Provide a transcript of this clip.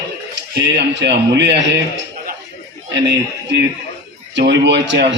हे आमच्या मुली आहेत आणि ती जवळबुवाच्या.